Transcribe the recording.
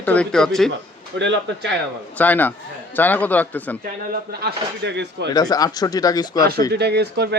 একটা দেখতে পাচ্ছি। ওটা হলো আপনার চায়না মাল। চায়না। চায়না কত রাখতেছেন? চায়না হলো আপনার 68 টাকা স্কয়ার। এটা আছে 68 টাকা স্কয়ার ফিট। 68 টাকা স্কয়ার।